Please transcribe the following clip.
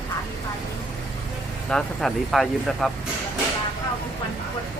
ร้านสถานีปลายิ้มนะครับ เข้าทุกวันวัน